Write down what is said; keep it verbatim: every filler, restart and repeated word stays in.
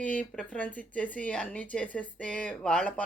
Preference ఇచ్చేసి అన్నీ చేసేస్తే వాళ్ళ.